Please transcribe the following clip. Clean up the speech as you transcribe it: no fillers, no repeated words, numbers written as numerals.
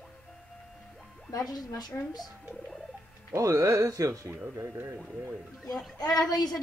Imagine mushrooms. Oh, that is Yoshi. Okay, great. Yay. Yeah, I thought you said.